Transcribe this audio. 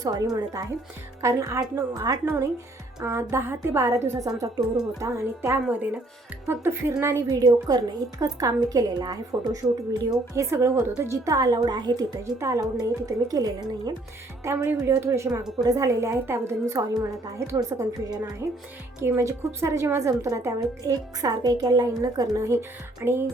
Sorry म्हणत आहे, कारण 8-9, 8-9 नाही, 10 ते 12 दिवसाचा आमचा टूर होता आणि त्यामध्ये ना फक्त फिरणं आणि व्हिडिओ करणं इतकंच काम मी केलेलं आहे. फोटोशूट, व्हिडिओ हे सगळं होत होतं. जिथं अलाउड आहे तिथं, जिथं अलाउड नाही तिथं मी केलेलं नाही आहे. त्यामुळे व्हिडिओ थोडेसे मागं पुढे झालेले आहेत, त्याबद्दल मी सॉरी म्हणत आहे. थोडंसं कन्फ्युजन आहे की म्हणजे खूप सारं जेव्हा जमतं ना, त्यावेळी एकसारखं एका लाईननं करणंही आणि.